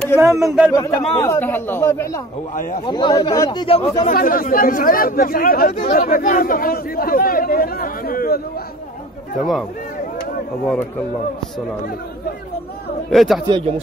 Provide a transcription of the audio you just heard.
المهم من قلبك تمام. والله بعناها. والله بعناها. تمام، تبارك الله، الصلاة على النبي. إيه تحت يا جاموس؟